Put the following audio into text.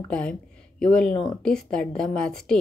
Time you will notice that the mastic.